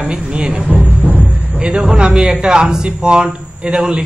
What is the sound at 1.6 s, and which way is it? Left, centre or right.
Speech, right.